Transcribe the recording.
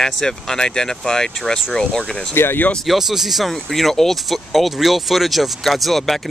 Massive unidentified terrestrial organism. Yeah, you also see some, you know, old real footage of Godzilla back in